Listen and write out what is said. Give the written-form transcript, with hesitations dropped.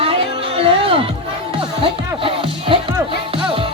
เร็ว เฮ้ยเฮ้ย